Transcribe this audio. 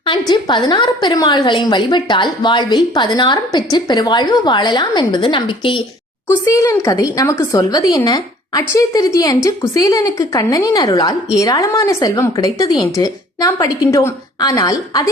அன்று 16 பெருமாள்களையும் வழிபட்டால் வாழ்வில் 16 பெற்று பெருவாழ்வு வாழலாம் என்பது நம்பிக்கை. குசேலன் கதை நமக்கு சொல்வது என்ன? அட்சய திருதி அன்று குசேலனுக்கு கண்ணனின் அருளால் ஏராளமான செல்வம் கிடைத்தது என்று நாம் படிக்கின்றோம். ஆனால் அதை